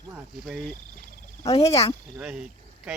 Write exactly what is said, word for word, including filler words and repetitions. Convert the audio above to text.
มาสิไป เอาเฮ็ดหยัง สิไปไก่